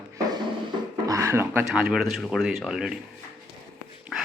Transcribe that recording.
লঙ্কা ঝাঁঝ বেরোতে শুরু করে দিয়েছে অলরেডি।